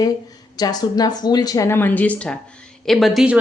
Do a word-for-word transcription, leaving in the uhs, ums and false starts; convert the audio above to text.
જાસૂદના ફૂલ છે અને મંજિષ્ઠા, એ બધી જ.